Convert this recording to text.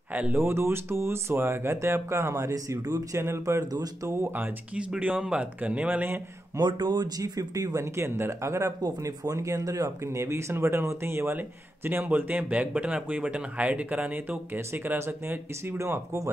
Hello दोस्तों, स्वागत है आपका हमारे इस यूट्यूब चैनल पर। दोस्तों आज की इस वीडियो में हम बात करने वाले हैं मोटो G51 के अंदर अगर आपको अपने फ़ोन के अंदर जो आपके नेविगेशन बटन होते हैं ये वाले, जिन्हें हम बोलते हैं बैक बटन, आपको ये बटन हाइड कराने हैं तो कैसे करा सकते हैं, इसी वीडियो में आपको।